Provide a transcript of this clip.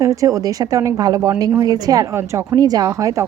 হচ্ছে ওদের সাথে অনেক ভালো বন্ডিং হয়ে গেছে। আর যখনই যাওয়া হয়।